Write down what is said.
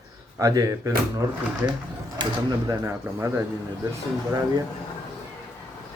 આજે પેલું નોરતું છે, તો તમને બધાને આપણા માતાજીને દર્શન કરાવીએ.